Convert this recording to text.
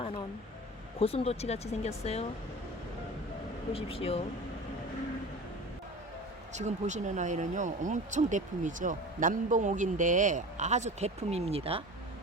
만원. 고슴도치 같이 생겼어요. 보십시오. 지금 보시는 아이는요, 엄청 대품이죠. 남봉옥인데 아주 대품입니다.